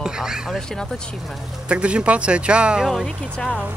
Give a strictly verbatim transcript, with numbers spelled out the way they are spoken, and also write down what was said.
A, ale ještě natočíme. Tak držím palce, čau. Jo, díky, čau.